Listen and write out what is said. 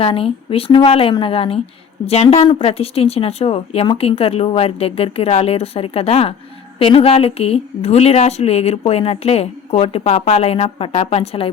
గాని విష్ణువాలయమున గాని జెండాను ప్రతిష్ఠించినచో యమకింకర్లు వారి దగ్గరికి రాలేరు సరికదా, పెనుగాలికి ధూళిరాశులు ఎగిరిపోయినట్లే కోటి పాపాలైనా పటాపంచలై.